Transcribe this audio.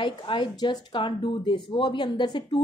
Like I just can't do this. वो अभी अंदर से टूट।